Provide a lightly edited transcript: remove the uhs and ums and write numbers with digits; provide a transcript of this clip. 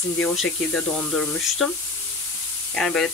Diye o şekilde dondurmuştum. Yani böyle.